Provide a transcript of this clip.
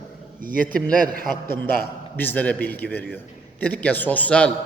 Yetimler hakkında bizlere bilgi veriyor. Dedik ya, sosyal.